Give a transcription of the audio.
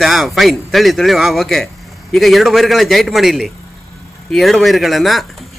ಹಾಂ, ಫೈನ್, ತಳ್ಳಿ ತಳ್ಳಿ. ಹಾಂ, ಓಕೆ. ಈಗ ಎರಡು ವೈರ್ಗಳನ್ನ ಜಾಯಿಂಟ್ ಮಾಡಿ ಇಲ್ಲಿ. ಈ ಎರಡು ವೈರ್ಗಳನ್ನು.